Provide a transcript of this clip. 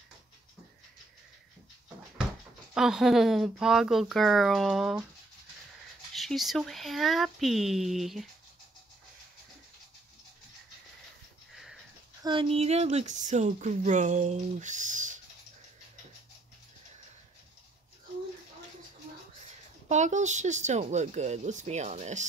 Oh, Boggle girl. She's so happy. Honey, that looks so gross. Boggles gross? Boggles just don't look good, let's be honest.